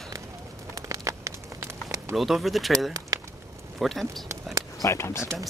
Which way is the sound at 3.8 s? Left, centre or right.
Centre.